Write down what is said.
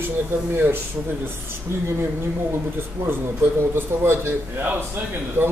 На корме вот эти с шплингами не могут быть использованы, поэтому доставайте. Yeah, I was thinking that. Там.